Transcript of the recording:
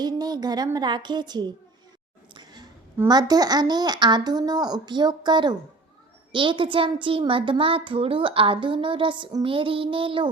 શરીરને ગરમ રાખે છે. મધ અને આદુનો ઉપયોગ કરો. એક ચમચી મધમાં થોડું આદુનો રસ ઉમેરીને લો.